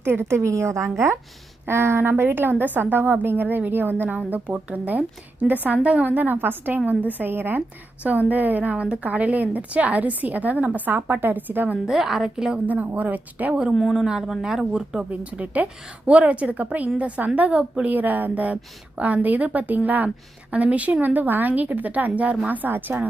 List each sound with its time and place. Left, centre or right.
0.0 s a woman's voice: right
0.9 s a woman's voice: right
4.3 s a woman's voice: right
11.9 s speech: centre
12.6 s a woman's voice: right
13.5 s speech: centre
15.1 s a woman's voice: right
17.9 s a woman's voice: right